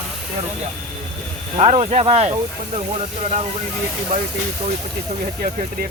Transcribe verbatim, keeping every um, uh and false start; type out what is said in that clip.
તેર રૂપિયા. સારું છે ભાઈ. ચૌદ, પંદર, સોળ, સત્તર, અઢાર, ઓગણીસ, વીસ, એકવીસ, બાવીસ, ત્રેવીસ, ચોવીસ, પચીસ, છવ્વીસ, સત્યાવીસ, અઠ્યાવીસ, ત્રીસ.